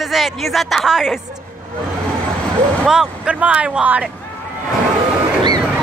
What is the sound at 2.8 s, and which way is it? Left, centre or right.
A man's voice, centre.